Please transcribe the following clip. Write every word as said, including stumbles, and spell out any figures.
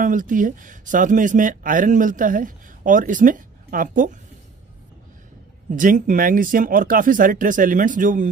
मिलती है, साथ में इसमें आयरन मिलता है और इसमें आपको जिंक, मैग्नीशियम और काफ़ी सारे ट्रेस एलिमेंट्स जो।